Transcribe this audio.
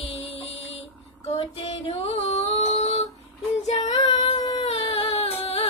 Kote nu ja.